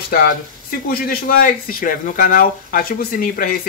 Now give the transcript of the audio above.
Gostado. Se curtiu, deixa o like, se inscreve no canal, ativa o sininho para receber.